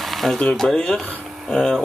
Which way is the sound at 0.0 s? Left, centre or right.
Centre.